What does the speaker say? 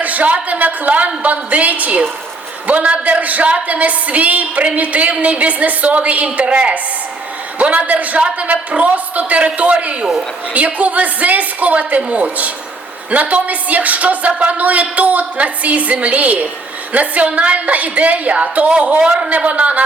Держатиме клан бандитів, вона держатиме свій примітивний бізнесовий інтерес. Вона держатиме просто територію, яку визискуватимуть. Натомість, якщо запанує тут, на цій землі, національна ідея, то огорне вона.